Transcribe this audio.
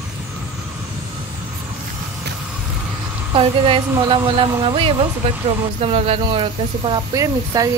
Odokké guys, mola mola mongabo yébong, supak tormos dém lola dung, odokké supak appíng mixer.